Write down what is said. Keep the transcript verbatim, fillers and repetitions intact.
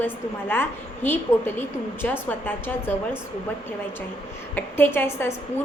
तुम्हाला ही पोटली तुमच्या स्वतःच्या जवळ सोबत ठेवायची आहे. अठ्ठेचाळीस तास पूर्ण.